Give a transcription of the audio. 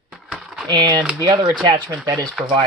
And the other attachment that is provided.